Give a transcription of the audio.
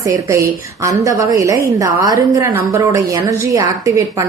சேர்க்கை. அந்த வகையில இந்த 6ங்கிற நம்பரோட எனர்ஜியை ஆக்டிவேட்.